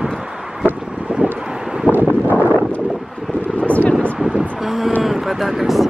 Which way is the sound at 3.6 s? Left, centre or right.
Left.